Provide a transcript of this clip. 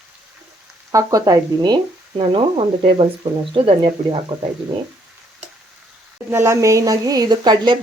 ಹಾಕ್ಕೋತಾ ಇದ್ದೀನಿ ನಾನು. 1 ಟೇಬಲ್ ಸ್ಪೂನಷ್ಟು ಧನಿಯಾ ಪುಡಿ ಹಾಕ್ಕೋತಾ ಇದ್ದೀನಿ. ಇದನ್ನೆಲ್ಲ ಮೇಯ್ನಾಗಿ ಇದು ಕಡಲೆ.